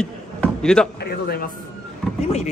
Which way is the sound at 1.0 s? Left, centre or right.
Left.